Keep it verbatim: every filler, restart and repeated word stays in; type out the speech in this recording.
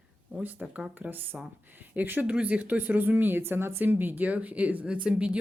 Ось така краса. Якщо, друзі, хтось розуміється на цимбідіях, цимбідіумах,